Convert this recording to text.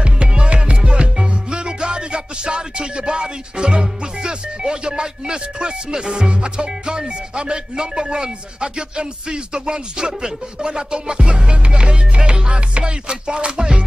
The lamb's bread. Little Gotti got the shotty to your body, so don't resist or you might miss Christmas. I tote guns, I make number runs, I give MCs the runs dripping. When I throw my clip in the AK, I slay from far away.